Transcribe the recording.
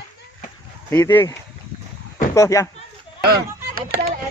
නීතිය කො යන්.